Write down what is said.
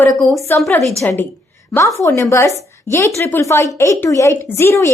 కొరకు సంప్రదించండి. మా ఫోన్ నంబర్స్ 8555280.